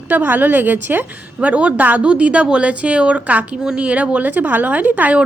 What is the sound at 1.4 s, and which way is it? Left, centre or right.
Speech, right.